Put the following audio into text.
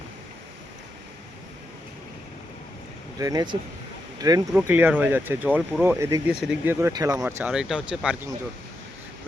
Drain পুরো clear হয়ে যাচ্ছে, জল পুরো এদিক দিয়ে সেদিক দিয়ে করে ঠেলা মারছে। আর এটা হচ্ছে পার্কিং জোন।